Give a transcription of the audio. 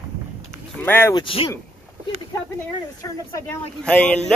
What's the matter with you? He had the cup in the air and it was turned upside down like he was Hello.